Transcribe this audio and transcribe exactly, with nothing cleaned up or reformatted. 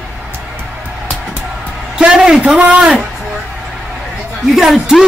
Kevin, come on! You gotta do